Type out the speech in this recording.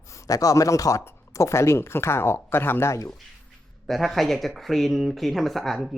แต่ก็ไม่ต้องถอดพวก fairing ข้างๆออกก็ทำได้อยู่ แต่ถ้าใครอยากจะ clean clean ให้มันสะอาดจ